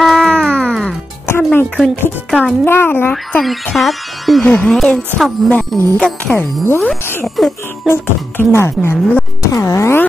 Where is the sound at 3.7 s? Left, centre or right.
Centre.